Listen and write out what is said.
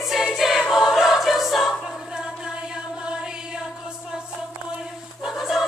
Дево, радуйся. Благодатная Мария, Господь с тобою.